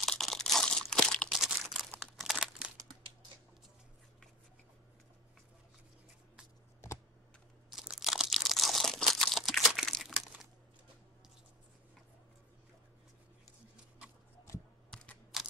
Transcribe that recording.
(no speech)